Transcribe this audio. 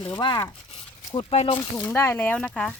หรือว่า ขุดไปลงถุงได้แล้วนะคะ